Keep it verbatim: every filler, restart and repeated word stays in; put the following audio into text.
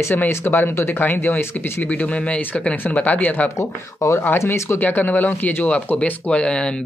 ऐसे मैं इसके बारे में तो दिखा ही दिया हूँ, इसके पिछली वीडियो में मैं इसका कनेक्शन बता दिया था आपको। और आज मैं इसको क्या करने वाला हूँ कि ये जो आपको बेस।